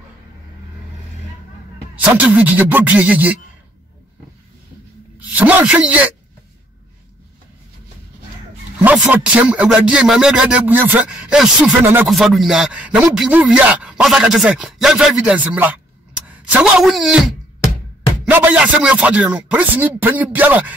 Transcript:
Santo Region yɛbɔ dua yeye. Sɛ moanhwɛ yie, amanfoɔ team awuradeɛ Maame Agrada abue frɛ esu frɛ Nana Akufo-Addo nyinaa na mo bi mo wie a moasa ka kyɛ sɛ yɛmfa evidence mmra. Sɛ wo a wonnim na wobɛyɛ asɛm yɛ fɔgyere no, polisi ni panyin biara.